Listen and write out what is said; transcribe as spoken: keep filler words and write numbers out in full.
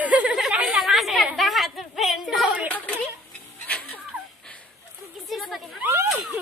नहीं लगा। दांत पेन।